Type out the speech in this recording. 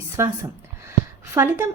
విశ్వాసం. ఫలితం.